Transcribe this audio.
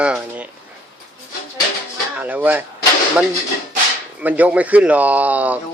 นี่ เอาแล้วเว้ย มันยกไม่ขึ้นหรอก